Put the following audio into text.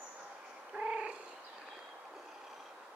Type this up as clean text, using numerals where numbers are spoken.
(no speech)